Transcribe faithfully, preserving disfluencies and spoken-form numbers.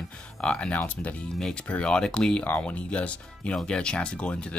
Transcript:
Uh, announcement that he makes periodically uh, when he does, you know, get a chance to go into the